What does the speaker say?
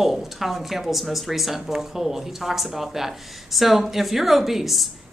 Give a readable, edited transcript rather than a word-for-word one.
Colin Campbell's most recent book, Whole. He talks about that. So if you're obese,